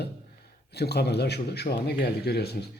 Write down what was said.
Bütün kameralar şurada, şu anda geldi, görüyorsunuz.